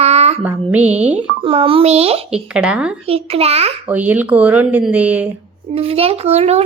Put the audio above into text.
Mummy. Mummy. ఇక్కడ. ఇక్కడ. రొయ్యల కూర వండింది. నువ్వే కూర.